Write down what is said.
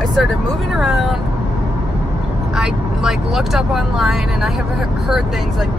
I started moving around. I looked up online and I have heard things like